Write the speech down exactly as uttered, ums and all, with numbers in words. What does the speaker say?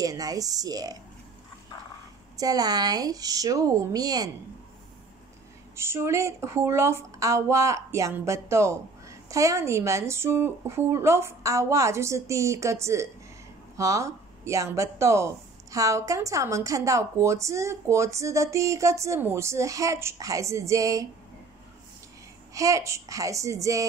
来写。再来十五面，Sulit huruf awal yang betul。他要你们输 huruf awal 就是第一个字，好，yang betul。好，刚才我们看到果汁，果汁的第一个字母是 H 还是 J？H 还是 J？